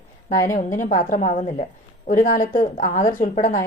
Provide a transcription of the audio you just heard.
നയന ഒന്നിനും പാത്രമാകുന്നില്ല. ഒരു കാലത്ത് ആദർശ് ഉൾപ്പെടെ.